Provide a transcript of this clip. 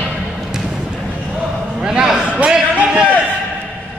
Buenas.